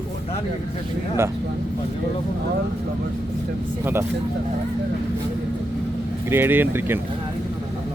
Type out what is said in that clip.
കണ്ടാ കണ്ടാ, ഗ്രേഡ് ചെയ്തിരിക്കുകയാണ്.